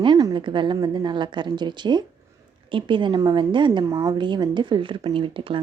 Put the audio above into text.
நம்மளுக்கு வெல்லம் வந்து நல்லா கரைஞ்சிருச்சு. இப்போ இதை நம்ம வந்து அந்த மாவுலேயே வந்து ஃபில்டர் பண்ணி விட்டுக்கலாம்.